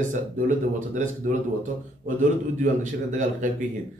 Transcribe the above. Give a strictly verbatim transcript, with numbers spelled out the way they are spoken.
Dowladda wato, dareeska dowladda wato oo dowladda u diiwaan gashay inay dagaalka qayb ka yihiin.